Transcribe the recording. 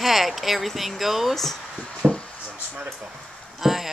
Heck, everything goes. Because I'm smarticle. I